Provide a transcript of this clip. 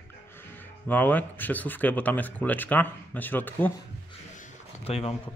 Wałek, przesuwkę, bo tam jest kuleczka na środku. Tutaj wam